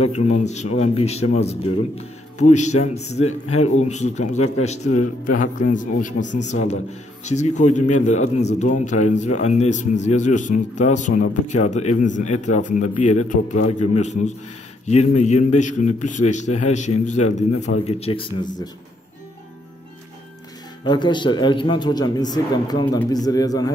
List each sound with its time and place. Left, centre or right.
0.0 s a man's voice: left
20.8 s a man's voice: centre